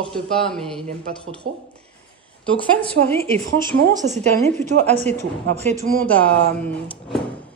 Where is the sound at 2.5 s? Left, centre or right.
Centre.